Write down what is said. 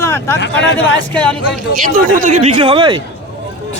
টাকা দেবো আজকে আমি। এত কত কি বিক্রি হবে?